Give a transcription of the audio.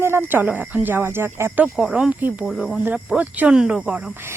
নিলাম, চলো এখন যাওয়া যাক। এত গরম কি বলবো বন্ধুরা, প্রচণ্ড গরম।